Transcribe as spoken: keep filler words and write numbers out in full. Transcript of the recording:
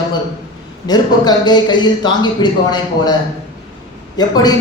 நெருப்பு கங்கை கையில் தாங்கி பிடிப்பவனைப் போல. எப்படி?